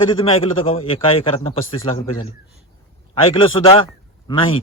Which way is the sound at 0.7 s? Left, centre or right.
Centre.